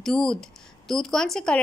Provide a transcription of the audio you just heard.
दूध। दूध कौन से कलर?